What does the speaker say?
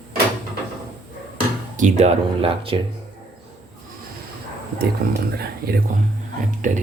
কি দারুণ লাগছে দেখুন বন্ধুরা, এরকম একটা।